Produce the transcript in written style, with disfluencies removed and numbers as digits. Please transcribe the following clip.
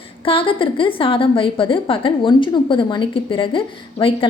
காகத்திற்கு சாதம் வைப்பது பகல் 1:30 மணிக்கு பிறகு வைக்கலாம்.